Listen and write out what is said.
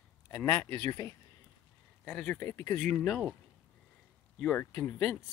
And that is your faith. That is your faith because you know, you are convinced.